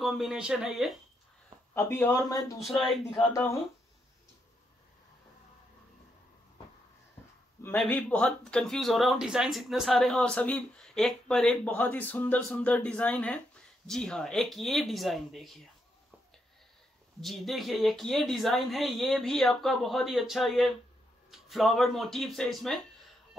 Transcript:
Combination है ये। अभी और मैं दूसरा एक दिखाता हूँ। मैं भी बहुत कंफ्यूज हो रहा हूँ, डिजाइन इतने सारे हैं और सभी एक पर एक बहुत ही सुंदर सुंदर डिजाइन है। जी हाँ, एक ये डिजाइन देखिए, जी देखिए एक ये डिजाइन है, ये भी आपका बहुत ही अच्छा ये फ्लावर मोटिव्स है इसमें।